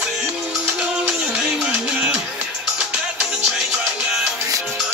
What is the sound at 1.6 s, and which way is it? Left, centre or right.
Music, centre.